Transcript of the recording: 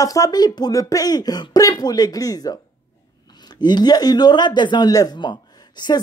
Famille, pour le pays, prie pour l'église. Il y aura des enlèvements. Ces